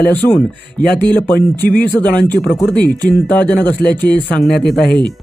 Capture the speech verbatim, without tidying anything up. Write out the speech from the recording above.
आले असून यातील पंचवीस जणांची प्रकृती चिंताजनक असल्याचे सांगण्यात येत आहे.